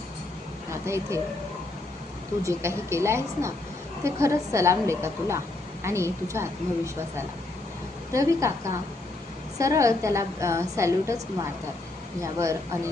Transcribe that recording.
आता इथे तू जे काही केलं आहेस ना, ते खरंच सलाम लेका तुला आणि तुझ्या आत्मविश्वासाला. रवी काका सरळ त्याला सॅल्यूटच मारतात. यावर अनिल.